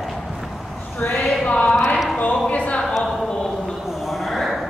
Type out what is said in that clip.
Straight line, focus at all the poles in the corner.